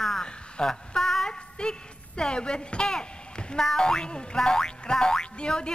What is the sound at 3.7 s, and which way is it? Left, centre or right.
Speech, left.